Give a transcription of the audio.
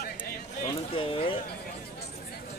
97.